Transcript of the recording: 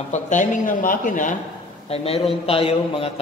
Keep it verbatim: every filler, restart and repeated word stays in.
Ang pag-timing ng makina ay mayroon tayong mga